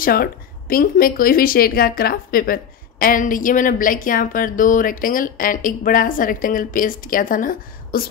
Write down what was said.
Short pink में कोई भी शेड का craft paper and ये मैंने ब्लैक यहाँ पर दो रेक्टेंगल एंड एक बड़ा सा रेक्टेंगल पेस्ट किया था ना, उस।